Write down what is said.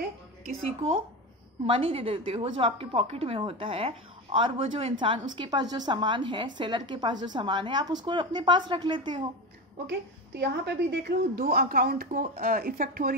किसी को मनी दे देते हो जो आपके पॉकेट में होता है, और वो जो इंसान उसके पास जो सामान है, सेलर के पास जो सामान है, आप उसको अपने पास रख लेते हो। ओके, तो यहाँ पे भी देख रहे हो दो अकाउंट को इफेक्ट हो रही।